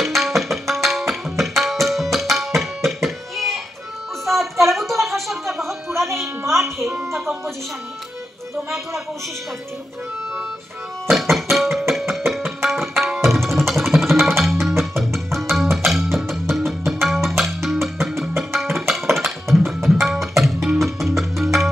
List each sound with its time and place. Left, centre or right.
0.0 s tabla: centre
2.1 s music: centre
4.3 s a sound: centre
6.2 s music: right
7.2 s music: centre
11.1 s music: centre
12.6 s tabla: centre
15.1 s music: centre
18.5 s tabla: centre
20.8 s music: centre